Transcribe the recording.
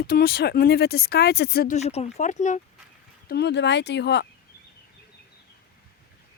Тому що вони витискаються, це дуже комфортно. Тому давайте його.